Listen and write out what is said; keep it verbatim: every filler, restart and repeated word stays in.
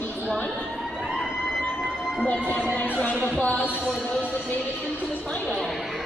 One. Let's have a nice round of applause for those that made it through to the final.